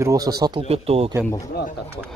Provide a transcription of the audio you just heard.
Бир болсо сатылып кетти экен бул.